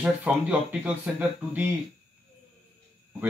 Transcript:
From the optical center to the